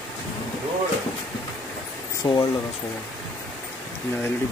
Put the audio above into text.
Forward लगा, forward. LED.